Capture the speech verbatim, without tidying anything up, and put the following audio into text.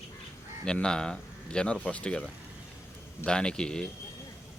నిన్న జనవరి ఫస్ట్ కదా, దానికి.